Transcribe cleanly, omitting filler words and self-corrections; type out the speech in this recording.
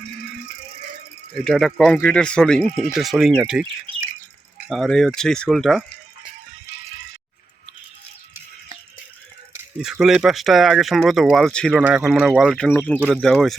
এটা একটা কংক্রিটের সোলিং, ইটের সোলিং না ঠিক। আর এই হচ্ছে স্কুলটা। স্কুলে এই পাশটায় আগে সম্ভবত ওয়াল ছিল না, এখন মনে হয় ওয়ালটা নতুন করে দেওয়া হয়েছে।